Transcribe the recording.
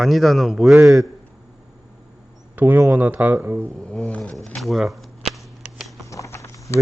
아니다는 뭐의 동용어나 다 뭐야?